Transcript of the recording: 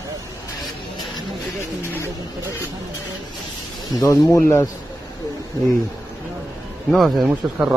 Dos mulas y no sé, muchos carros.